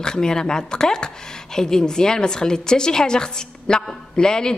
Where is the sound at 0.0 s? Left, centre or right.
Left.